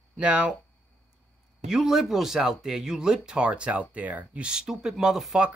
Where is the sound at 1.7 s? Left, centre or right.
Centre.